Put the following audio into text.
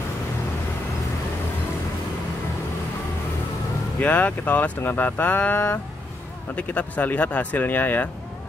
Ya, kita oles dengan rata. Nanti kita bisa lihat hasilnya ya.